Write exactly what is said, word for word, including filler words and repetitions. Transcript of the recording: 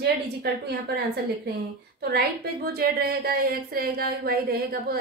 Z is equal to यहाँ पर answer लिख रहे हैं। तो राइट पे वो जेड रहेगा, एक्स रहेगा, वाई रहेगा, वो।